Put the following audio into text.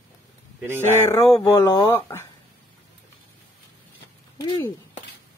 Seru bolo. Wih.